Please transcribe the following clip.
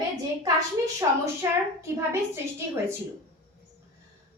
যে কাশ্মীর সমস্যার কিভাবে সৃষ্টি হয়েছিল।